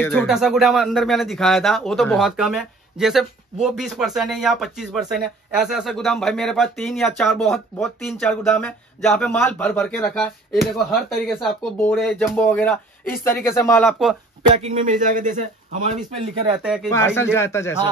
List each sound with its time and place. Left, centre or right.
0.0 s speech: centre
14.6 s a man's voice: right
16.6 s speech: centre
16.9 s speech: centre